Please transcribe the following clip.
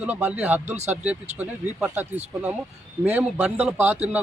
మళ్ళీ హద్దులు సరి చేయించుకొని రీపట్టా తీసుకున్నాము. మేము బండలు పాతిన.